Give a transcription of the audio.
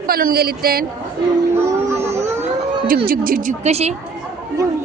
पळून गेली ट्रेन. झुक झुक झुक झुक कशी.